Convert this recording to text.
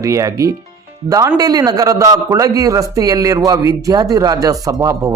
ಸರಿಯಾಗಿ ದಾಂಡೇಲಿ ನಗರದ ಕುಳಗಿ ರಸ್ತೆಯಲ್ಲಿರುವ ವಿದ್ಯಾಧಿರಾಜ ಸಭಾಭವನ.